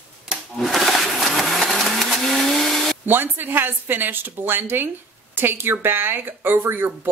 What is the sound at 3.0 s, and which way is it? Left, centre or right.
Speech, right.